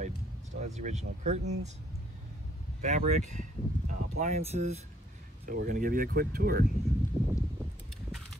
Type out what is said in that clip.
Still has the original curtains, fabric, appliances. So we're going to give you a quick tour.